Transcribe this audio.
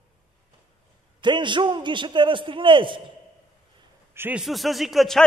Te înjunghi și te răstignesc. Și Iisus să zică ce ai.